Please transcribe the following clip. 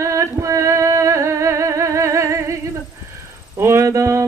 Wave o'er the